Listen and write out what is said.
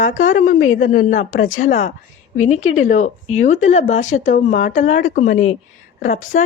ప్రాకారము మీదనున్న ప్రజల వినికిడిలో యూదుల భాషతో మాటలాడకుమని.